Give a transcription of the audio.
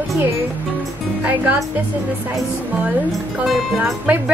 Here, I got this in the size small, color black. My